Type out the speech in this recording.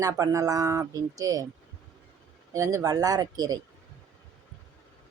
என்ன பண்ணலாம் அப்படின்ட்டு, இது வந்து வல்லாரக்கீரை.